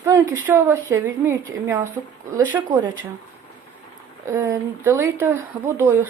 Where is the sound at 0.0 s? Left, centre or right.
Centre.